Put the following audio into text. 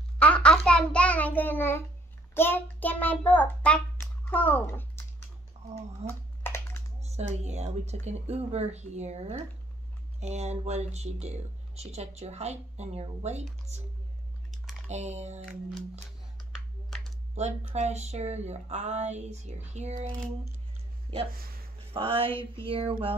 After I'm done, I'm gonna get my book back home. Aw. So yeah, we took an Uber here. And what did she do? She checked your height and your weight and blood pressure, your eyes, your hearing. Yep, 5-year wellness.